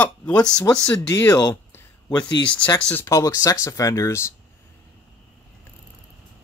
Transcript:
What's the deal with these Texas public sex offenders?